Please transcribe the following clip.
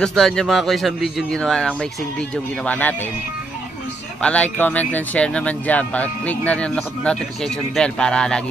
Gustuhan nyo mga kuys ang video ginawa, ang maiksing video ginawa natin, pa-like, comment, and share naman dyan. Pa-click na rin ang notification bell para lagi